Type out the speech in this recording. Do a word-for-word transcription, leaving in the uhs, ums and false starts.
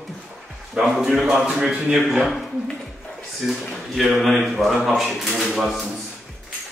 Ben bugünlük antibiyotiğini yapacağım. Siz yarından itibaren hap şeklinde uygularsınız.